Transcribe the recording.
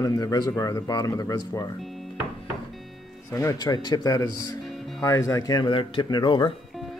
In the reservoir, the bottom of the reservoir. So I'm going to try to tip that as high as I can without tipping it over.